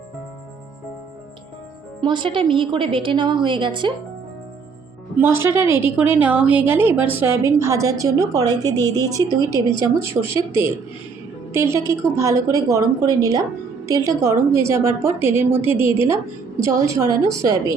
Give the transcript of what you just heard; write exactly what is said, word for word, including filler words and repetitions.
মশলাটা মিহি করে বেটে নেওয়া হয়ে গেছে। মশলাটা রেডি করে নেওয়া হয়ে গেলে এবার সয়াবিন ভাজার জন্য কড়াইতে দিয়ে দিয়েছি দুই টেবিল চামচ সর্ষের তেল। তেলটাকে খুব ভালো করে গরম করে নিলাম। তেলটা গরম হয়ে যাবার পর তেলের মধ্যে দিয়ে দিলাম জল ঝরানো সয়াবিন।